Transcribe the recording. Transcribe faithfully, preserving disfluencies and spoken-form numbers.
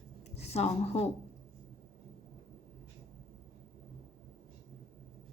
สองหก